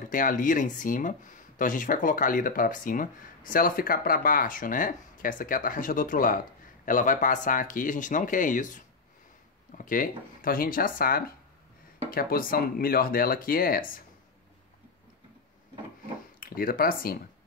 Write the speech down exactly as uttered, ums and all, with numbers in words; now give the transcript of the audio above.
Tem a lira em cima, então a gente vai colocar a lira para cima. Se ela ficar para baixo, né, que essa aqui é a tarraxa do outro lado, ela vai passar aqui, a gente não quer isso, ok? Então a gente já sabe que a posição melhor dela aqui é essa. Lira para cima.